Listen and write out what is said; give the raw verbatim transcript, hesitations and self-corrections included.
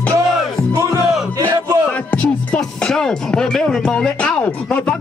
Dois, um, tempo! Satisfação, ô meu irmão leal, nova.